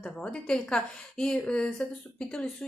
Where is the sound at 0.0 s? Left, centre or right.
Centre.